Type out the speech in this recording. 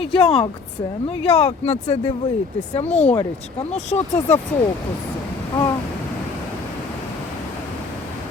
Як це? Ну як на це дивитися, моречка? Ну що це за фокуси? А?